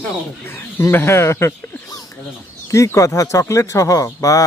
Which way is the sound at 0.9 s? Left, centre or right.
Left.